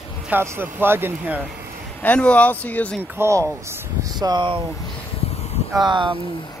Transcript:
Attach the plug in here. And we're also using coals. So